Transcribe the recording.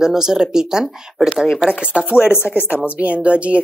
No se repitan, pero también para que esta fuerza que estamos viendo allí.